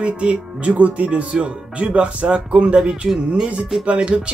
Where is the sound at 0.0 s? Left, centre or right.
Right.